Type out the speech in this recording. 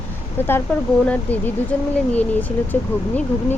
তো তারপর বোন আর দিদি দুজন মিলে নিয়ে নিয়েছিল হচ্ছে ঘুগনি। ঘুগনি।